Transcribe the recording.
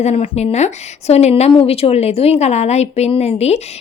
అనమాట నిన్న. సో నిన్న మూవీ చూడలేదు, ఇంకా అలా అలా అయిపోయిందండి.